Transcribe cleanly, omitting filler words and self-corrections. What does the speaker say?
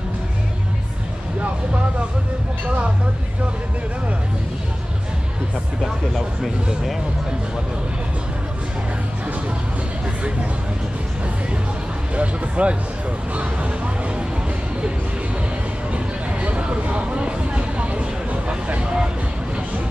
Ya bu bana da akıl değil, bu kadar hakaret bir şey demiyor, değil mi? Ich habe gedacht, der läuft mir hinterher, auf einmal war der weg. Ja, so the price. So.